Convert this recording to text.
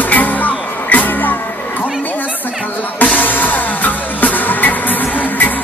Come in a second.